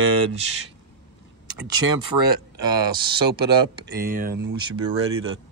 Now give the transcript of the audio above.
Edge, chamfer it, soap it up, and we should be ready to